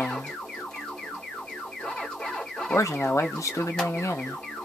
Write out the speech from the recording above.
Fortunately, I gotta wipe this stupid thing again.